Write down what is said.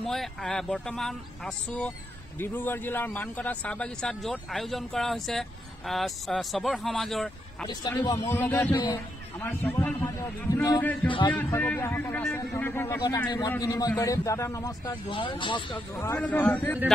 মই বৰ্তমান আছো ডিব্ৰুগড় জিলাৰ মানকটা চাহ বাগিচাত, য'ত আয়োজন কৰা হৈছে চবৰ সমাজৰ প্ৰতিষ্ঠা দিৱস। মোৰ লগত আমাৰ চবৰ সমাজৰ বিভিন্ন বিষয়ববীয়াসকল আছে, তেওঁলোকৰ লগত আমি মত বিনিময় কৰিম। দাদা নমস্কাৰ, জোহাৰ। নমস্কাৰ, জোহাৰ।